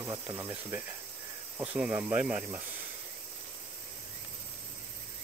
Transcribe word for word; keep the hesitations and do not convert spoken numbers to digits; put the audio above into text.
かったのメスで、オスの何倍もあります。